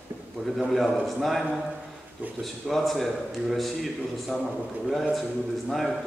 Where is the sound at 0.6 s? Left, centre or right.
Centre.